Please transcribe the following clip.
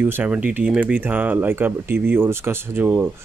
U70T में भी था लाइका TV और उसका जो।